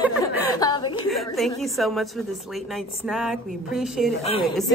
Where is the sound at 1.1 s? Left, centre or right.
Centre.